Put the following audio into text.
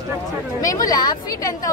మేము lab fee 10,000.